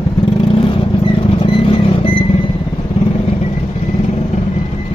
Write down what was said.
(no speech)